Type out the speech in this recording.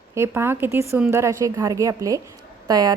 हे पहा किती सुंदर असे घारगे आपले तयार.